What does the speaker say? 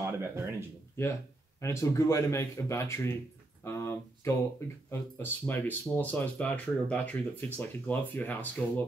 About their energy. Yeah, and it's a good way to make a battery go maybe a smaller size battery or a battery that fits like a glove for your house go a lot.